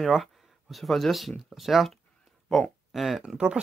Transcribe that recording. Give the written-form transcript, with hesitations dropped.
Melhor você fazer assim, tá certo? Bom, para